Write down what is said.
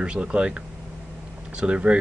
Look like. So they're very